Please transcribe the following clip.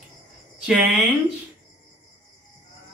Change.